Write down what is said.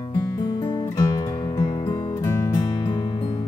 (no speech)